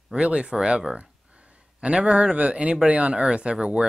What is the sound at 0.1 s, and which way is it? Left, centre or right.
A man's voice, centre.